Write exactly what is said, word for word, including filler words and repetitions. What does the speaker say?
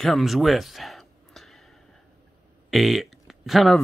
Comes with a kind of